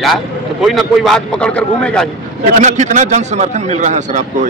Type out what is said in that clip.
तो कोई ना कोई बात पकड़कर घूमेगा ही। कितना कितना जन समर्थन मिल रहा है सर आपको?